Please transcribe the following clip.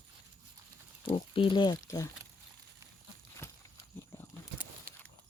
ปลูกปีแรกจ้ะ นี่ดอกมัน